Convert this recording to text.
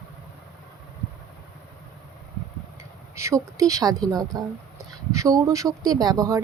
শক্তি স্বাধীনতা। সৌরশক্তি ব্যবহার।